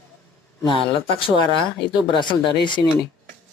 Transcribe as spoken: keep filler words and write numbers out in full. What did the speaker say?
Nah, letak suara itu berasal dari sini nih.